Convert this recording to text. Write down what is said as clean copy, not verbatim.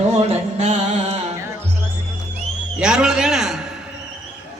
ನೋಡಣ್ಣ. ಯಾರೊಳಗೆ ಅಣ್ಣ?